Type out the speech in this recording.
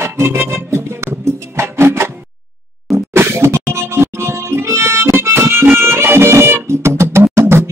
(no speech)